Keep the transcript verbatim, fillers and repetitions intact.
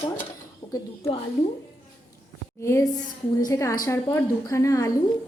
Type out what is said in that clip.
পর ওকে দুটো আলু, মেয়ে স্কুল থেকে আসার পর দুখানা আলু।